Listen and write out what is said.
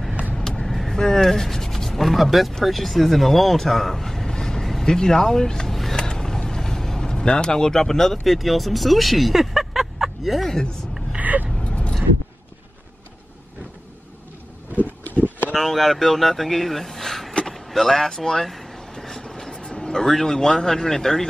Man, one of my best purchases in a long time. $50? Now it's time to go drop another 50 on some sushi. Yes. I don't got to build nothing either. The last one, originally $130.